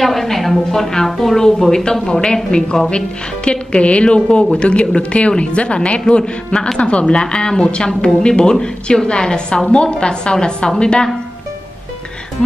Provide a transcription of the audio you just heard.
Em này là một con áo polo với tông màu đen, mình có cái thiết kế logo của thương hiệu được thêu này rất là nét luôn. Mã sản phẩm là A144, chiều dài là 61 và sau là 63.